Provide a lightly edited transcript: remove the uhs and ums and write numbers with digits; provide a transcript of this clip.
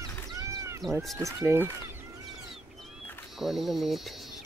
Now it's displaying, calling a mate.